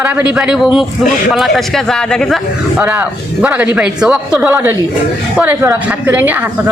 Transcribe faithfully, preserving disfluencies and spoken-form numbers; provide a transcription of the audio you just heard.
পারি পারি অমুক তুমুক ফলা তাসকা যা দেখেছে ওরা গড়াগড়ি পাইছে, রক্ত ঢলাঢলি। পরে ওরা সাত করে নিয়ে হাসপাতাল।